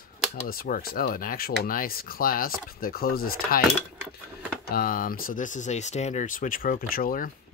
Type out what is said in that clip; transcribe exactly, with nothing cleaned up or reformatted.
How this works. Oh, an actual nice clasp that closes tight. Um, so this is a standard Switch Pro controller.